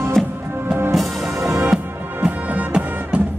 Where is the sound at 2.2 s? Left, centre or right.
Right.